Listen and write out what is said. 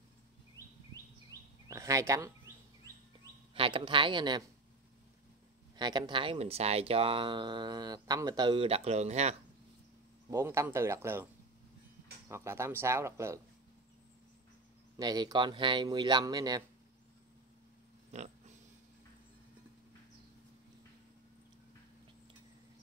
Hai cánh thái anh em. Hai cánh thái mình xài cho 84 đặt lường ha, 484 đặt lường hoặc là 86 đặt lường. Này thì con 25 anh em. Đó.